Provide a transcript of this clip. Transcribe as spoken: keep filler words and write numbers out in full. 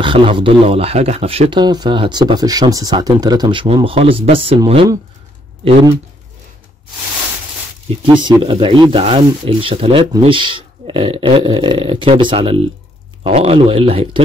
تدخلها في ضله ولا حاجة، إحنا في شتاء، فهتسيبها في الشمس ساعتين ثلاثة مش مهم خالص، بس المهم ان الكيس يبقى بعيد عن الشتلات، مش كابس على العقل والا هيقتل.